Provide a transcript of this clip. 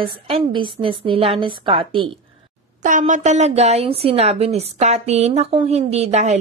And business nila ni Scotty. Tama talaga yung sinabi ni Scotty na kung hindi dahil